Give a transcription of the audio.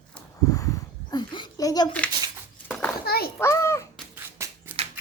เดี๋ยวจะ เฮ้ย ว้า